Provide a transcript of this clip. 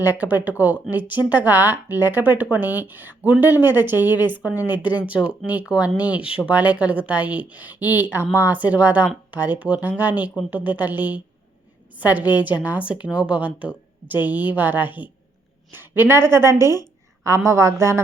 లెక్క పెట్టుకో. నిశ్చింతగా లెక్క పెట్టుకొని గుండెల మీద చెయ్యి వేసుకొని నిద్రించు. నీకు అన్నీ శుభాలే కలుగుతాయి. ఈ అమ్మ ఆశీర్వాదం పరిపూర్ణంగా నీకుంటుంది తల్లి. సర్వే జనా సుఖినో భవంతు. జై వారాహి. విన్నారు కదండి అమ్మ వాగ్దానం.